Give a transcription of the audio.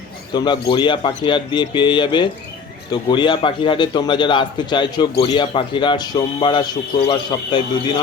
তোমরা গড়িয়া পাখিরহাট দিয়ে পেয়ে যাবে। তো গড়িয়া পাখিরহাটে তোমরা যারা আসতে চাইছো, গড়িয়া পাখিরহাট সোমবার আর শুক্রবার সপ্তাহে দুদিন।